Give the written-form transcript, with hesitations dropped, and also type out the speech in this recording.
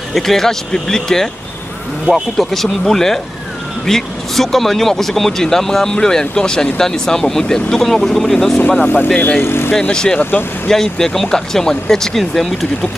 Éclairage public mbua kutokesha mu bule bi suka manyi mua kujuka mu dinda ngambule yanyi torche yanyi itanu isambombo muteka. Tuka mua kujuka mu dinda nsumba lampadaire eyi, kayena cher to, nyanyi nteka mu quartier muanyi. Etshi ki nzembu itudi.